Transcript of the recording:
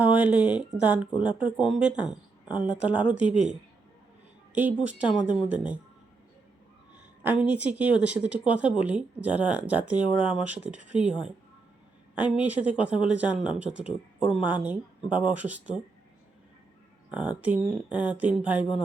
খাওয়াইলে, দান করলে আপনার কমবে না, আল্লাহ তাআলা আরও দিবে। এই বুঝটা আমাদের মধ্যে নেই। আমি নিচে গিয়ে ওদের সাথে একটু কথা বলি, যাতে ওরা আমার সাথে একটু ফ্রি হয়। আমি মেয়ের সাথে কথা বলে জানলাম যতটুকু, ওর মা নেই, বাবা অসুস্থ, তিন ভাই বোন।